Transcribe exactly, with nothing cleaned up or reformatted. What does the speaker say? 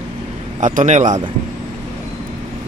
A tonelada.